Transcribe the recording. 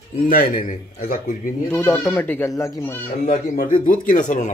नहीं नहीं नहीं, ऐसा कुछ भी नहीं है। दूध ऑटोमेटिक है, अल्लाह की मर्जी। अल्लाह की मर्जी, दूध की नस्ल होना।